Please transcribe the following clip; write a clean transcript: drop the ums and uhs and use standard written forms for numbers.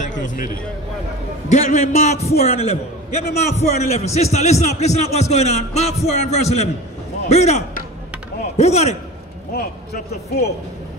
Get me Mark 4 and 11. Get me Mark 4 and 11. Sister, listen up what's going on. Mark 4 and verse 11. Bring it up. Who got it? Mark chapter 4.